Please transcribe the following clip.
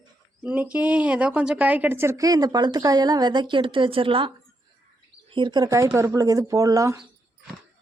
இன்றைக்கி ஏதோ கொஞ்சம் காய் கிடச்சிருக்கு. இந்த பழுத்து காயெல்லாம் விதைக்கி எடுத்து வச்சிடலாம். இருக்கிற காய் பருப்புலுக்கு இது போடலாம்.